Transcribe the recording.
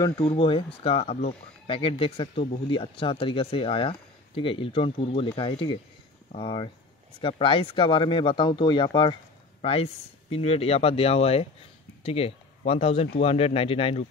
Turbo है, उसका आप लोग पैकेट देख सकते हो, बहुत ही अच्छा तरीका से आया, ठीक है। इल्ट्रॉन टर्बो लिखा है, ठीक है। और इसका प्राइस का बारे में बताऊं तो यहाँ पर price pin rate यहाँ पर दिया हुआ है, ठीक है, 1299।